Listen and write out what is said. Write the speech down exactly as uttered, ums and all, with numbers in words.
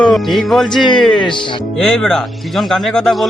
ঠিক বলছিস। এই বেড়া, তুই যখন গানের কথা বল।